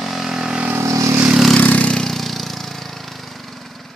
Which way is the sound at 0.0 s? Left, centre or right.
Centre.